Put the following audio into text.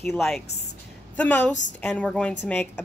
He likes the most, and we're going to make a